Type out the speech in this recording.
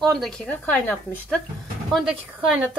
10 dakika kaynatmıştık. 10 dakika kaynattık.